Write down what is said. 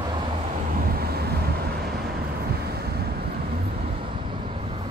(no speech)